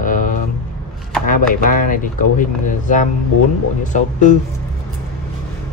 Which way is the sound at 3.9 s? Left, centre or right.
Centre.